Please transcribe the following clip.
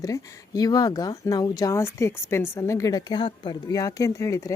ಇವಾಗ ನಾವು ಜಾಸ್ತಿ ಎಕ್ಸ್ಪೆನ್ಸನ್ನು ಗಿಡಕ್ಕೆ ಹಾಕಬಾರ್ದು. ಯಾಕೆ ಅಂತ ಹೇಳಿದರೆ.